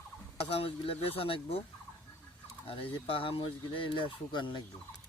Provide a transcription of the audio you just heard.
কাঁচামরিচগুলো বেচা লাগবো, আর এই যে পাহা মরিচগুলো এগুলো শুকান লাগবো।